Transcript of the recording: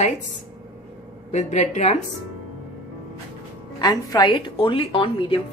Sides with breadcrumbs and fry it only on medium.